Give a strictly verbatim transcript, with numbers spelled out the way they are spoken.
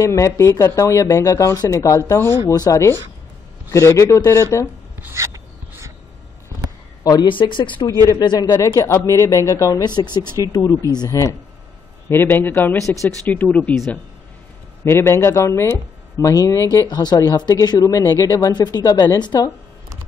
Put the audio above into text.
मैं पे करता हूँ या बैंक अकाउंट से निकालता हूँ, वो सारे क्रेडिट होते रहते हैं। और ये six six to ये रिप्रेजेंट कर रहा है कि अब मेरे बैंक अकाउंट में six sixty two rupees हैं। मेरे बैंक अकाउंट में six sixty two rupees हैं। मेरे बैंक अकाउंट में महीने के सॉरी हफ्ते के शुरू में negative one fifty का बैलेंस था।